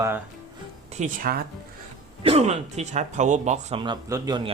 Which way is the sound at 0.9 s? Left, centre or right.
Right.